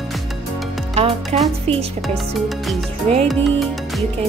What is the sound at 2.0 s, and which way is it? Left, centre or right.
Speech, centre.